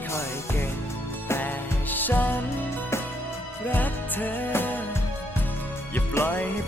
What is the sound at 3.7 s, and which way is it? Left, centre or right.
Music, left.